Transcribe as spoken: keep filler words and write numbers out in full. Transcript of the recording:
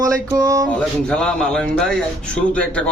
আলাইকুম। ওয়ালাইকুম সালাম আলামিন ভাই, শুরুতে একটা।